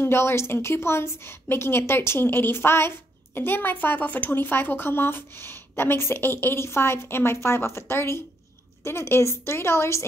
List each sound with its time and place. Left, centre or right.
0.0 s speech: left